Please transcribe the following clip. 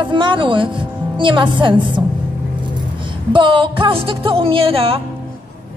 Zmarłych nie ma sensu, bo każdy, kto umiera,